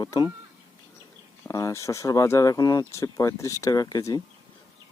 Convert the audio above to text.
স্বাগতম। শশার বাজার এখন হচ্ছে 35 টাকা কেজি।